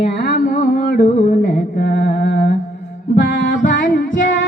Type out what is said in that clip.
मोडू नका बाबांच्या.